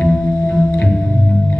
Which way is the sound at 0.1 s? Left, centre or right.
Centre.